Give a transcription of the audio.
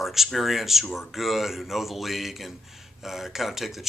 Experienced, who are good, who know the league, and kind of take the